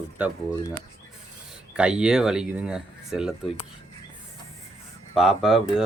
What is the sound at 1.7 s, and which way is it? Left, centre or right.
Speech, centre.